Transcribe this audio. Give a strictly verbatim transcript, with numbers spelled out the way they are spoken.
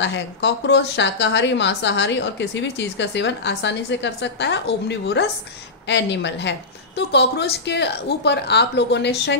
है। कॉकरोच शाकाहारी, मांसाहारी और किसी भी चीज़ का सेवन आसानी से कर सकता है, ओमनिवोरस एनिमल है। तो कॉकरोच के ऊपर आप लोगों ने।